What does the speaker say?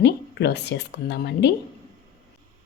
Close చేసుకుందామండి.